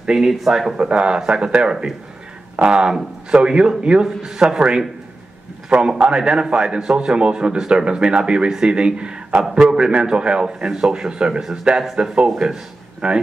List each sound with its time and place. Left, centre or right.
0.0 s speech: centre
0.7 s a man's voice: right
11.8 s speech: centre
13.0 s a man's voice: right